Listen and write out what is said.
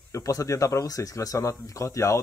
Eu posso adiantar pra vocês que vai ser uma nota de corte alta.